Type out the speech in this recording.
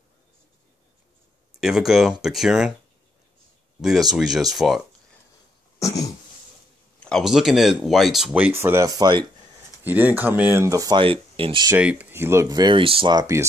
Ivica Bacurin. I believe that's who he just fought. I was looking at White's weight for that fight. He didn't come in the fight in shape. He looked very sloppy.